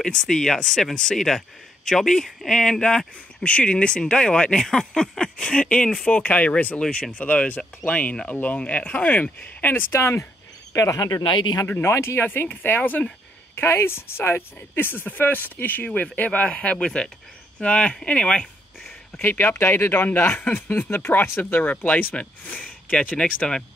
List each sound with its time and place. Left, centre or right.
0.0 s speech: centre; by 9.9 s left
9.9 s speech: left
10.8 s speech: left
11.6 s speech: left
13.6 s speech: left; by 18.5 s centre
19.2 s speech: left
20.2 s speech: left
20.6 s speech: left